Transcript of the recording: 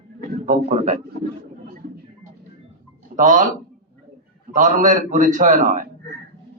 ভোগ করবেন। দল ধর্মের পরিচয় নয়।